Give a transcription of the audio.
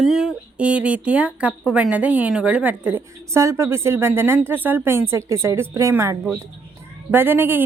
Full ಈ ರೀತಿಯ ಕಪ್ಪು ಬಣ್ಣದ ಹೇನುಗಳು ಬರ್ತದೆ. ಸ್ವಲ್ಪ ಬಿಸಿಲು ಬಂದ ನಂತರ ಸ್ವಲ್ಪ ಇನ್ಸೆಕ್ಟಿಸೈಡ್ ಸ್ಪ್ರೇ ಮಾಡ್ಬೋದು. ಬದನೆಗೆ.